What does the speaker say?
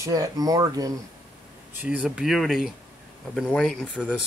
Schatt Morgan. She's a beauty. I've been waiting for this